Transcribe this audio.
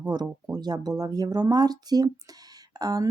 Року я була в Євромарті.